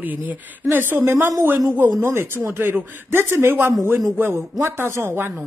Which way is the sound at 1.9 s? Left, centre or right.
Right.